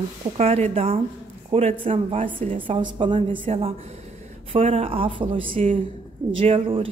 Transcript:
Cu care, da, curățăm vasele sau spălăm vesela fără a folosi geluri.